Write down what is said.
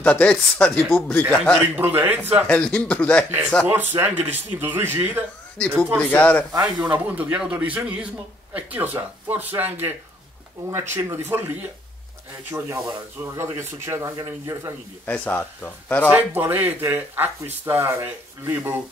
Sfrontatezza di pubblicare. E anche l'imprudenza. E l'imprudenza. E forse anche l'istinto suicida. Di pubblicare. Anche una punta di autolesionismo. E chi lo sa, forse anche un accenno di follia. Ci vogliamo fare, sono cose che succedono anche nelle migliori famiglie. Esatto. Però se volete acquistare l'ebook